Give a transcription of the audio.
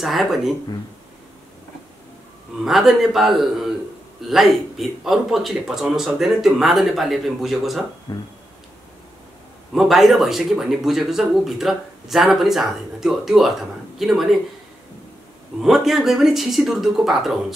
चाहे पनि माधव नेपाललाई अरू पक्षले पचाउन सक्दैन। त्यो माधव नेपालले पनि बुझेको छ, म बाहिर भइसकेँ भन्ने बुझेको छ, ऊ भित्र जान पनि चाहँदैन त्यो अर्थमा। किनभने म त्यहाँ गएँ भने छिसी दूर दूरको पात्र हुन्छु।